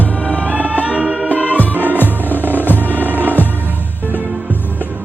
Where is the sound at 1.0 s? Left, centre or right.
Right.